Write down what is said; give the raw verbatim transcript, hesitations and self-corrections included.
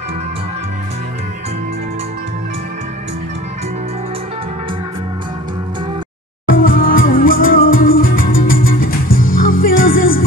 I feel this.